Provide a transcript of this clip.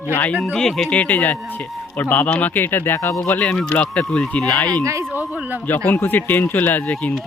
Line দিয়ে হেঁটে হেঁটে যাচ্ছে। ওর বাবা মাকে এটা দেখাবো বলে আমি ব্লগটা তুলছি। লাইন ও বললাম যখন খুশি ট্রেন চলে আসবে কিন্তু।